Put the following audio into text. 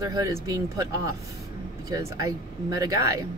Motherhood is being put off because I met a guy.